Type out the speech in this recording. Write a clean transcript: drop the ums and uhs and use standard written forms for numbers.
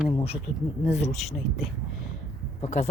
Не можу, тут незручно йти. Показати.